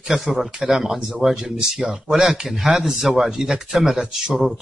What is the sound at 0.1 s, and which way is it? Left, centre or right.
Speech, centre.